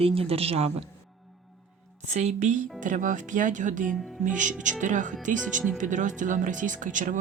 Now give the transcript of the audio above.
Держави. Цей бій тривав 5 годин між 4-тисячним підрозділом російської Червоної.